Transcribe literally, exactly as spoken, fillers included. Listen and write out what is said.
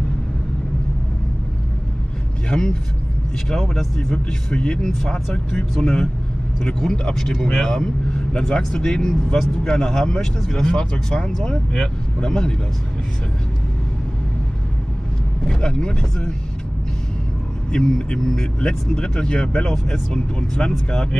Die haben, ich glaube, dass die wirklich für jeden Fahrzeugtyp so eine, so eine Grundabstimmung Ja. haben. Und dann sagst du denen, was du gerne haben möchtest, wie das Mhm. Fahrzeug fahren soll. Ja. Und dann machen die das. Wie gesagt, nur diese im, im letzten Drittel hier Bellof S und, und Pflanzgarten.